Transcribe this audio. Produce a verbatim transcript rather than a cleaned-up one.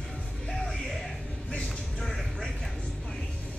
Hell yeah! Missed you during a breakout, Spidey.